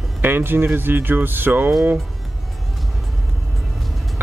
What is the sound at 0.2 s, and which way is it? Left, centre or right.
Speech, right.